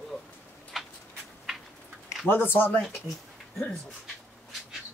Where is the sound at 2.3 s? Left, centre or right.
Left.